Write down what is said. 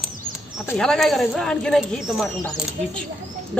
आता ह्याला काय करायचं, आणखीन एक ही इथं मारून टाकायची हिच.